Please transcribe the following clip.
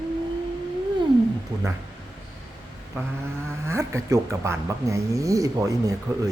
พู้นนะ ป๊าด กระจกกะบานบักใหญ่ อีพ่ออีแม่ข้อยเอ๋